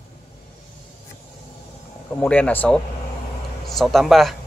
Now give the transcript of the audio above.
Có model là 683.